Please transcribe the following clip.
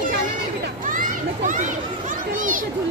जाना नहीं बेटा, मैं चलती हूँ। चलो उससे।